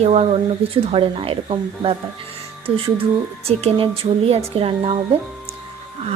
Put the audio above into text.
কেউ আর অন্য কিছু ধরে না, এরকম ব্যাপার। তো শুধু চিকেনের ঝোলই আজকে রান্না হবে।